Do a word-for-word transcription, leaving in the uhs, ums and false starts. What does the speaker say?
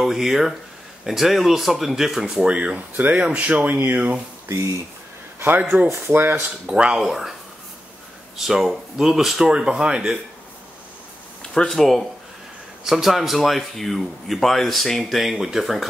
Here, and today a little something different for you. Today I'm showing you the Hydro Flask Growler. So, a little bit of story behind it. First of all, sometimes in life you, you buy the same thing with different